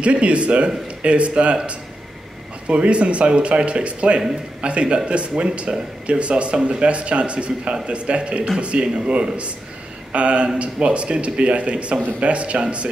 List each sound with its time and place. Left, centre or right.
0.0 s a man's voice: right
2.7 s speech: right
10.1 s a man's voice: right